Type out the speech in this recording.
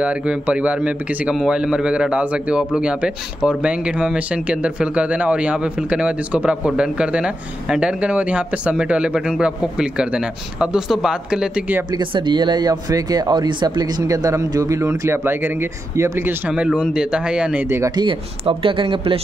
परिवार में भी किसी का मोबाइल नंबर वगैरह डाल सकते हो आप लोग यहाँ पे, और बैंक इन्फॉर्मेशन के अंदर फिल कर देना। और यहाँ पे फिल करने के बाद इसके ऊपर आपको डन कर देना एंड डन करने के बाद यहाँ पे सबमिट वाले बटन पर आपको क्लिक कर देना है। अब दोस्तों बात कर लेते हैं कि एप्लीकेशन रियल है या फेक है, और इस एप्लीकेशन के अंदर हम जो भी लोन के लिए अप्लाई करेंगे ये एप्लीकेशन हमें लोन देता है या नहीं देगा, ठीक है। तो अब क्या करेंगे, प्ले